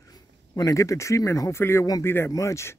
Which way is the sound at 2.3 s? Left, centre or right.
Left.